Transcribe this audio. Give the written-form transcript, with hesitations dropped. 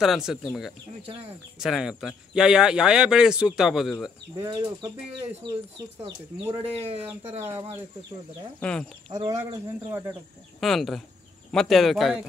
ಥರ ಅನ್ಸುತ್ತೆ ನಿಮಗೆ? ನಮಗೆ ಚೆನ್ನಾಗಿ. ಚೆನ್ನಾಗತ್ತೆ. ಯಾವ ಯಾವ ಬೆಳೆ ಸೂಕ್ತ ಆಗ್ಬೋದು ಇದು? ಇದು ಕಬ್ಬಿಗೆ ಸೂಕ್ತ ಆಗ್ತೈತೆ. 3 ಅಡಿ ಅಂತರ ಮಾಡಿ ತುಳಿದ್ರೆ ಅದ್ರ ಒಳಗಡೆ ಸೆಂಟ್ರ್ ಅಡ್ಡಾಡುತ್ತೆ. ಹ್ಞೂ ರೀ. ಮತ್ತೆ ಅದಕ್ಕಾಗುತ್ತೆ.